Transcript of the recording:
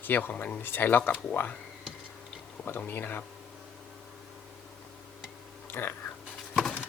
เขี้ยวของมันใช้ล็อกกับหัว ตรงนี้นะครับ